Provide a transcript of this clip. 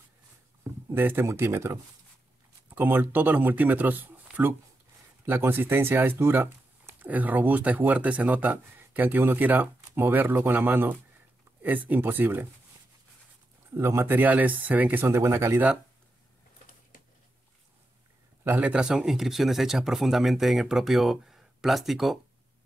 de este multímetro. Como todos los multímetros Fluke, la consistencia es dura, es robusta, es fuerte, se nota que aunque uno quiera moverlo con la mano, es imposible. Los materiales se ven que son de buena calidad. Las letras son inscripciones hechas profundamente en el propio plástico.